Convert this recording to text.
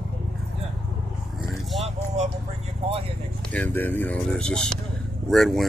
Right. And then, you know, there's this red one.